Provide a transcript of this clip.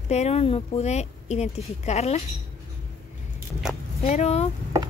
Pero no pude identificarla. Pero